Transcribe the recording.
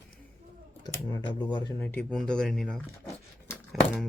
তো আমরা W1200 নয়টি বন্ধ করে নিলাম। এখন আমরা।